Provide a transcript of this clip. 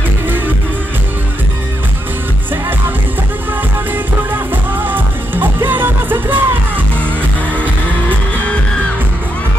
Será pista que para mi corazón. ¡Os quiero más atrás!